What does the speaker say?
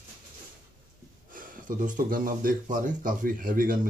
तो दोस्तों गन आप देख पा रहे हैं काफ़ी हैवी गन।